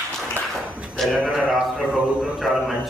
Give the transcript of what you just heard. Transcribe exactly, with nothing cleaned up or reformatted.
తెలంగాణ రాష్ట్ర ప్రభుత్వం చాలా మంచి.